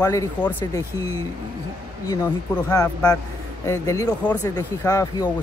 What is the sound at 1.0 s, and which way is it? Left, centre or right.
Speech, right.